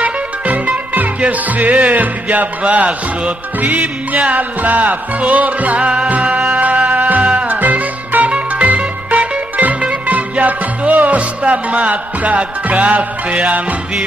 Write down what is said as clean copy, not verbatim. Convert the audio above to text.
Και σε διαβάζω τι μυαλά φοράς. Γι' αυτό σταμάτα κάθε.